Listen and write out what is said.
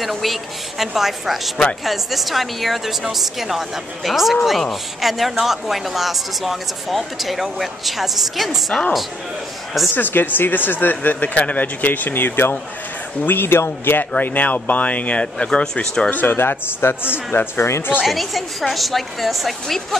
In a week and buy fresh, because this time of year there's no skin on them basically, and they're not going to last as long as a fall potato, which has a skin set. Oh, now this is good. See, this is the kind of education we don't get right now buying at a grocery store. So that's very interesting. Well, anything fresh like this, like we put